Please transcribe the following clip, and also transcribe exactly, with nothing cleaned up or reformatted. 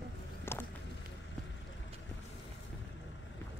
(no speech)